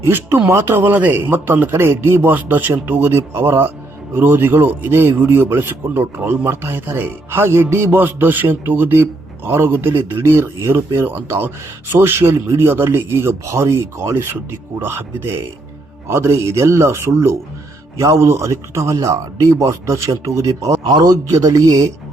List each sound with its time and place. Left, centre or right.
0.0 s a man's voice: right